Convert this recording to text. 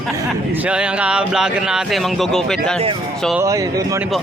So, yung ka-vlogger natin, manggugupit. So, ay, good morning po.